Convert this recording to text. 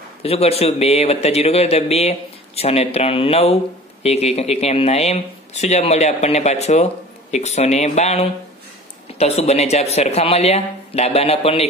તો શું કરશું? 2 વત્તા 0 કરીએ તો 2, 6 ને 3 9, 1 1 1 એમના એમ. શું જવાબ મળ્યો આપણને પાછો? 192. તો શું બંને જવાબ સરખા મળ્યા? ડાબાના પણ.